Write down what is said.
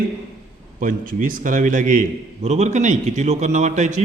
25 करावी लागेल, बरोबर का नाही? किती लोकांना वाटायची?